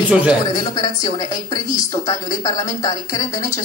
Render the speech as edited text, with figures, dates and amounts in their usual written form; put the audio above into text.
Il motore dell'operazione è il previsto taglio dei parlamentari che rende necessario.